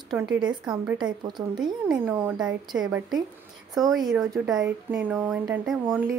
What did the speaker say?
20 days complete అయిపోతుంది నేను diet చేయబట్టి. సో ఈరోజు డైట్ నేను ఏంటంటే ఓన్లీ